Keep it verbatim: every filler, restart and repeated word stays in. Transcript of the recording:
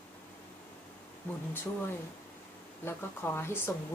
บุญช่วย แล้วก็ขอให้ส่งบุญ